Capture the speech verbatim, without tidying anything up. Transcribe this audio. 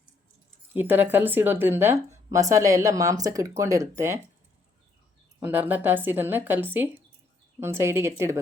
ಈ ಥರ ಕಲಸಿಡೋದ್ರಿಂದ ಮಸಾಲೆ ಎಲ್ಲ ಮಾಂಸಕ್ಕೆ ಇಟ್ಕೊಂಡಿರುತ್ತೆ. ಒಂದು ಅರ್ಧ ತಾಸು ಇದನ್ನು ಕಲಸಿ ಒಂದು ಸೈಡಿಗೆ ಎತ್ತಿಡಬೇಕು.